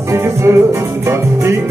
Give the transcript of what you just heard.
De samba.